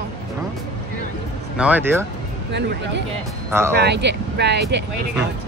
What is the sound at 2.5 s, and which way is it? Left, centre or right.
Speech, right.